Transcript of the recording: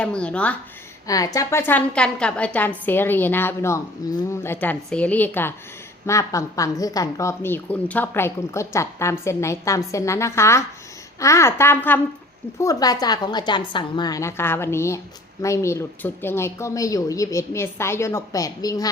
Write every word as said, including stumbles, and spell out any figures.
มือเนาะอ่าจะประชันกันกับอาจารย์เสรีนะคะพี่น้องอืมอาจารย์เสรีกับมาปังๆคือกันรอบนี้คุณชอบใครคุณก็จัดตามเส้นไหนตามเส้นนั้นนะคะ อ่าตามคำพูดวาจาของอาจารย์สั่งมานะคะ วันนี้ไม่มีหลุดชุดยังไงก็ไม่อยู่ ยี่สิบเอ็ด เมษายนหกแปดวิ่ง